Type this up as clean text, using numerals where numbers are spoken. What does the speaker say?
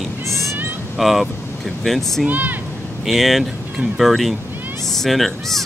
Of convincing and converting sinners.